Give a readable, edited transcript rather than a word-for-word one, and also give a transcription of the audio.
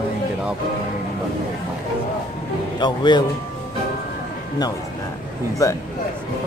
Get off the plane, I'm about to take my ass out. Oh, really? No, it's not. But.